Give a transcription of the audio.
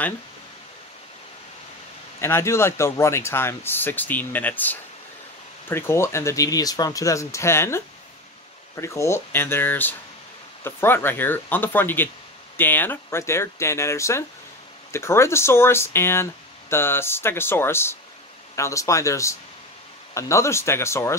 And I do like the running time, 16 minutes. Pretty cool. And the DVD is from 2010. Pretty cool. And there's the front right here. On the front, you get Dan right there, Dan Anderson, the Corythosaurus, and the Stegosaurus. And on the spine, there's another Stegosaurus.